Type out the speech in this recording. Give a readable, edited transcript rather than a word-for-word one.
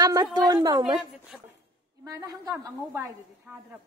ꯃꯇꯣꯟ ꯐꯥꯎ ꯑꯃ꯫ ꯏꯃꯥꯅ ꯍꯪꯒꯥꯝ ꯑꯉꯧꯕ ꯍꯥꯏꯗꯨꯗꯤ ꯊꯥꯗ꯭ꯔꯕꯣ?